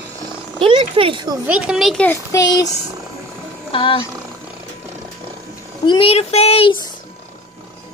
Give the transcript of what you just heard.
They look pretty cool. They can make a face. We made a face.